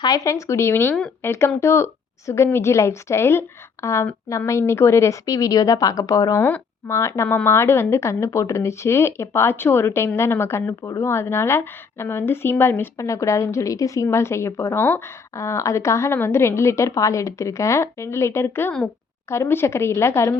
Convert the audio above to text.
Hi friends, good evening. Welcome to Sugan Viji lifestyle. நம்ம இன்றைக்கி ஒரு ரெசிபி video தான் பார்க்க போகிறோம். நம்ம மாடு வந்து கன்று போட்டிருந்துச்சு. எப்பாச்சும் ஒரு டைம் தான் நம்ம கன்று போடும். அதனால நம்ம வந்து சீம்பால் மிஸ் பண்ணக்கூடாதுன்னு சொல்லிட்டு சீம்பால் செய்ய போகிறோம். அதுக்காக நம்ம வந்து 2 லிட்டர் பால் எடுத்திருக்கேன். 2 லிட்டருக்கு கரும்பு சர்க்கரை இல்லை, கரும்பு.